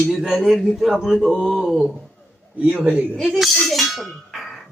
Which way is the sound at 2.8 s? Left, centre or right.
Right.